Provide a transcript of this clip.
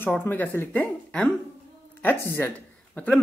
Short में कैसे लिखते हैं, MHz, मतलब।